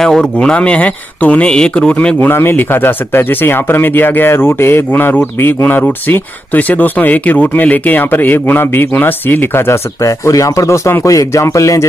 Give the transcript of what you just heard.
और गुणा में है तो उन्हें एक रूट में गुणा में लिखा जा सकता है। जैसे यहाँ पर हमें दिया गया है रूट ए गुणा रूट बी गुणा रूट सी, तो इसे दोस्तों एक ही रूट में लेके यहाँ पर ए गुणा बी गुणा सी लिखा जा सकता है। और यहाँ पर दोस्तों हम कोई एग्जाम्पल लें,